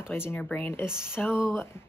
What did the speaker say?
Pathways in your brain is so